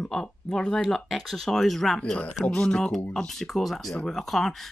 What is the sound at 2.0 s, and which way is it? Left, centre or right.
Speech, centre.